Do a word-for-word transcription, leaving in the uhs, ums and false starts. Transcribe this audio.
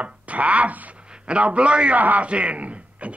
Puff, and I'll blow your house in. And